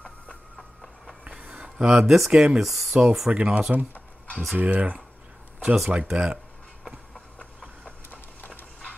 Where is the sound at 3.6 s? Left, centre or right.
Right.